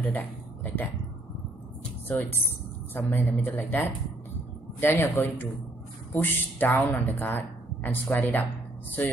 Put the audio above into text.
The deck like that. So it's somewhere in the middle like that. Then you're going to push down on the card and square it up. So